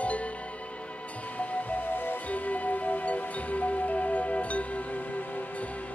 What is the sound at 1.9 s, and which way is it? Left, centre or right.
Music, left.